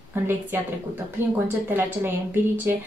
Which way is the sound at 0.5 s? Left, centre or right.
Right.